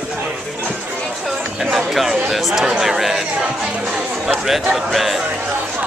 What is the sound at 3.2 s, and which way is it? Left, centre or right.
Speech, right.